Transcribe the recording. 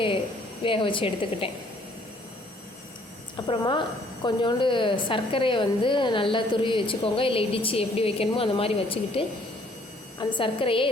வேக வச்சு எடுத்துக்கிட்டேன். அப்புறமா கொஞ்சோண்டு சர்க்கரையை வந்து நல்லா துருவி வச்சுக்கோங்க. இல்லை இடித்து எப்படி வைக்கணுமோ அந்த மாதிரி வச்சுக்கிட்டு அந்த சர்க்கரையை.